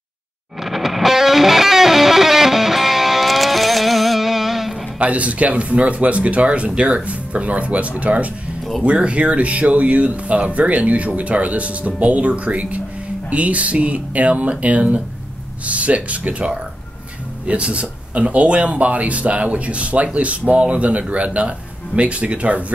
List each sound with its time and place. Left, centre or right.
0.6 s music: centre
4.9 s speech: right